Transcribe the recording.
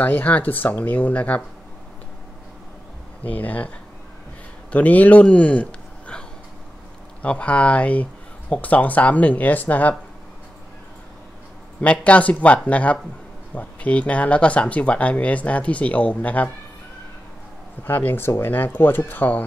ไซส์ 5.2 นิ้วนะครับ นี่นะฮะ ตัวนี้รุ่น Alpine 6231S นะครับ max 90 วัตต์นะครับ วัตต์ peak นะฮะ แล้วก็ 30 วัตต์ RMS นะฮะที่ 4 โอห์มนะครับ สภาพยังสวยนะขั้วชุบทอง